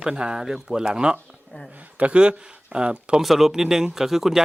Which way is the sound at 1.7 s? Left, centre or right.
Right.